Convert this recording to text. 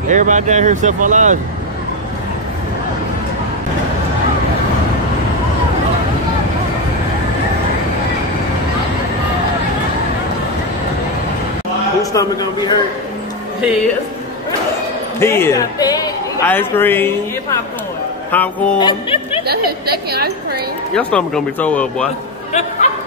Everybody down here except for Elijah. Whose stomach gonna be hurt? His. His. Ice cream. And popcorn. Popcorn. That's his second ice cream. Your stomach gonna be so well, boy.